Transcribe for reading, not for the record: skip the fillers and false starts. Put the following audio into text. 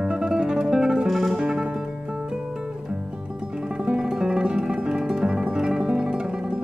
(no speech)